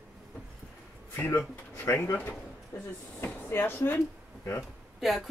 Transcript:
Viele Schränke. Das ist sehr schön. Ja. Der